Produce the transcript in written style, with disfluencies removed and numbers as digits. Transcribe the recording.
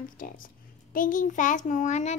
Monsters. Thinking fast, Moana.